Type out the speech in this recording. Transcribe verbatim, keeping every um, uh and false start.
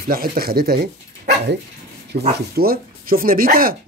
لها حتة خدتها اهي اهي. شوفوا، شفتوها؟ شفنا بيتا.